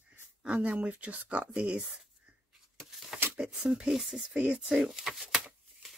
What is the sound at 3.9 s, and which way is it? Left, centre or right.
Speech, centre.